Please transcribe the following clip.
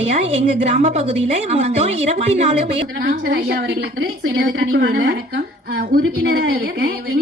ஐயா, எங்க கிராம பகுதியில மொத்தம் 24 பேர். முதலமைச்சர் ஐயா அவர்களுக்கு எனது கனிவான வணக்கம். உறுப்பினரா இருக்கேன்.